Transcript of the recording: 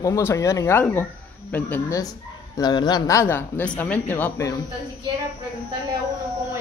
Podemos ayudar en algo, ¿me entendés? La verdad, nada, honestamente va, pero... Tan siquiera preguntarle a uno cómo.